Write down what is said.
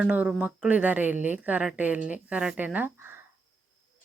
200 ಮಕ್ಕಳಿದ್ದಾರೆ ಇಲ್ಲಿ ಕರಾಟೆನ.